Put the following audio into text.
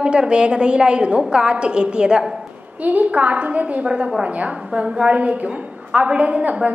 വേഗതയിലായിരുന്നു കാറ്റ് എത്തിയത്. ഇനി കാറ്റിന്റെ തീവ്രത കുറഞ്ഞ് ബംഗാളിലേക്കും അവിടെ നിന്ന്.